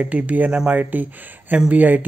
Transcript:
BNMIT, MVIT.